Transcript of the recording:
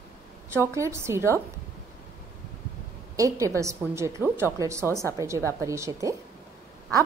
Chocolate syrup 1 table spoon જેટલું, chocolate sauce આપણે જે વાપરીએ છીએ તે. આ.